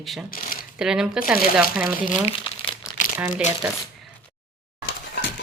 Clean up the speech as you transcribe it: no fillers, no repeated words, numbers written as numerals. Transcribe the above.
त्याला नेमकंच आणले दवाखान्यामध्ये नेऊन आणले आताच.